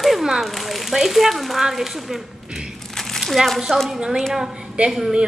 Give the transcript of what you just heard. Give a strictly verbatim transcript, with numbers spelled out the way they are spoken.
People moms are hard, but if you have a mom that you can that have a shoulder you can lean on, definitely lean